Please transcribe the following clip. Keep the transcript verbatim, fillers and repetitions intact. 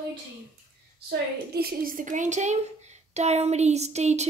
Blue team. So this is the green team, Diomedes D two.